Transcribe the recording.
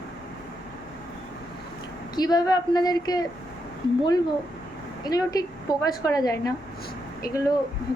কীভাবে আপনাদেরকে বলবো, এগুলো ঠিক প্রকাশ করা যায় না। এগুলো।